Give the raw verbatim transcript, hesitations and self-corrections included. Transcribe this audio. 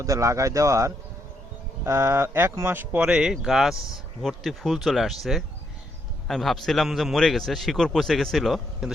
মধ্যে লাগাই দেওয়ার এক মাস পরে গাছ ভর্তি ফুল চলে আসছে। আমি ভাবছিলাম যে মরে গেছে, শিকড় পচে গেছিলো, কিন্তু।